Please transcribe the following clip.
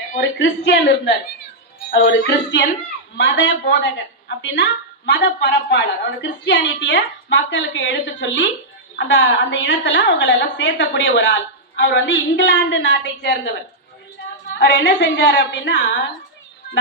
ஒரு கிறிஸ்டியன் இருந்தார். அவர் ஒரு கிறிஸ்டியன் மத போதகர். அப்படின்னா மத பரப்பாளர். அவர் கிறிஸ்டியானிட்டிய மக்களுக்கு எடுத்து சொல்லி அந்த அந்த இனத்துல அவங்களை எல்லாம் சேர்த்தக்கூடிய ஒரு ஆள். அவர் வந்து இங்கிலாந்து நாட்டை சேர்ந்தவர். அவர் என்ன செஞ்சாரு அப்படின்னா,